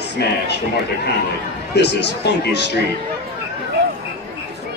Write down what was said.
Smash from Arthur Conley. This is Funky Street.